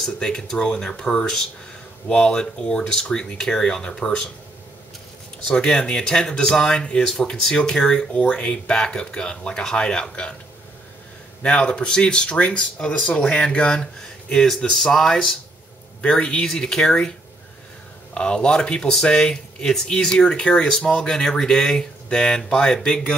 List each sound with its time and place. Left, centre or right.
0.0 s speech: centre
5.5 s speech: centre
11.4 s speech: centre
18.1 s speech: centre